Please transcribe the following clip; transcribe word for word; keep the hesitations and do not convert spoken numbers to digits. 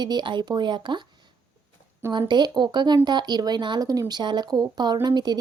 తిథి అయిపోయాక అంటే ఒక గంట ఇరవై నాలుగు నిమిషాలకు పౌర్ణమి తిథి.